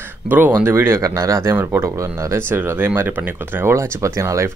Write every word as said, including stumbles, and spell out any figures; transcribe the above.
Bro வந்து video காட்டினாரு, அதே மாதிரி போட்டு கொடுத்தாரு. சரி அதே மாதிரி பண்ணி கொடுத்துருக்கேன். எவ்வளோ ஆச்சு பார்த்தீங்கன்னா லைஃப்.